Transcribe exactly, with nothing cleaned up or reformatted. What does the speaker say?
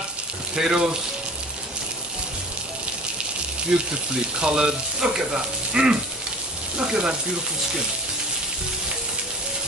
Potatoes, beautifully colored. Look at that. Mm. Look at that beautiful skin.